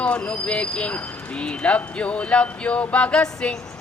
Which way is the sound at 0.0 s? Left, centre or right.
Centre.